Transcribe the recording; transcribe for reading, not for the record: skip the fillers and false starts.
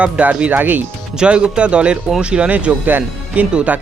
ডার্বির আগেই জয় গুপ্তা দলের অনুশীলনে যোগ দেন, কিন্তু তাকে।